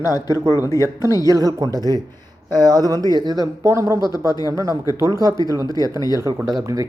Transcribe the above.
திருக்குறள் வந்து எத்தனை இயல்கள் கொண்டது? அது வந்து இதை போன முறை பார்த்திங்க அப்படின்னா நமக்கு தொல்காப்பியத்தில் வந்துட்டு எத்தனை இயல்கள் கொண்டது அப்படின்ற.